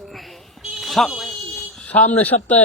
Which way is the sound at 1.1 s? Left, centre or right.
Centre.